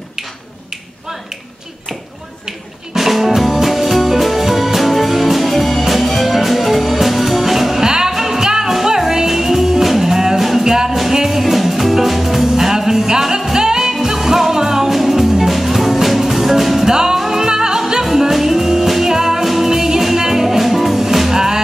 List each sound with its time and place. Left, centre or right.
2.9 s music: centre
7.8 s music: right
8.1 s music: centre